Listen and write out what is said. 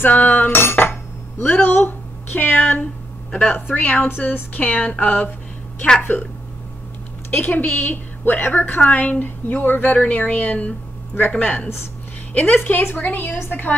Some little can, about 3 ounces can of cat food. It can be whatever kind your veterinarian recommends. In this case, we're going to use the kind